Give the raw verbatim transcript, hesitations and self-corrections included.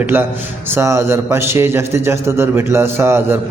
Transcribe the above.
भेटला सहा हजार पाचशे, जास्तीत जास्त दर भेटला सहा हजार.